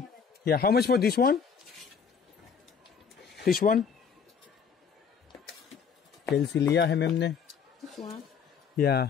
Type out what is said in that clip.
Yeah, how much for this one? This one? Kelsey लिया है ma'am ने। This one? Yeah.